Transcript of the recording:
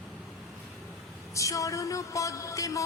চরণ পদ্মে।